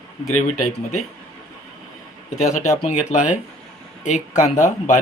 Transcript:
Gravy टाईपमध्ये. तर त्यासाठी आपण घेतला आहे एक कांदा बारीक.